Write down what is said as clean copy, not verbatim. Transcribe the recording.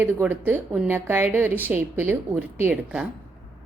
ഇത് കൊടുത്ത് ഉന്നക്കായുടെ ഒരു ഷേപ്പിൽ ഉരുട്ടിയെടുക്കാം.